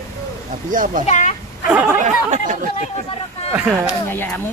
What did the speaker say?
Artinya apa? Udah. Assalamualaikum warahmatullahi wabarakatuh. Artinya ya.